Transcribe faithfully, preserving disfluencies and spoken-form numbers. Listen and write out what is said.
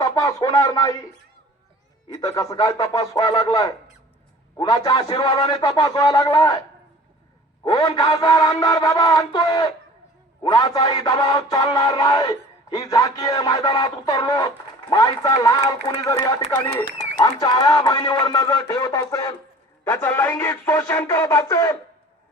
तपास होणार नाही. इथं कसं काय तपास व्हायला लागलाय? कुणाच्या आशीर्वादाने तपास व्हायला लागलाय? कोण खासदार आमदार दबाव आणतोय? कुणाचाही दबाव चालणार नाही. ही झाकी आहे, मैदानात उतरलो. माईचा लाल कुणी जर या ठिकाणी आमच्या आया बहिणीवर नजर ठेवत असेल, त्याचं लैंगिक शोषण करत असेल.